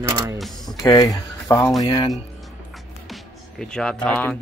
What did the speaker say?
Nice. Okay, finally in. Good job, Tom.